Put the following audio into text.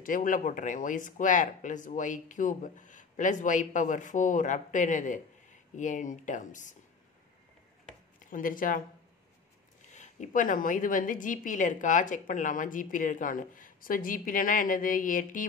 உள்ளே போட்டுறேன். Y square plus y cube plus y power 4 up to என்னது? என் terms வந்துருச்சா? இப்போ நம்ம இது வந்து ஜிபியில் இருக்கா செக் பண்ணலாமா? ஜிபியில் இருக்கான்னு. ஸோ ஜிபிலனா என்னது? ஏ டி.